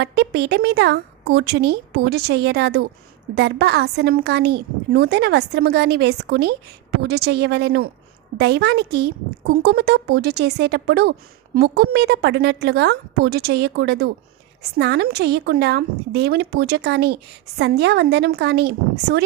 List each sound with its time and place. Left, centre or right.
0.0 s a woman's voice: right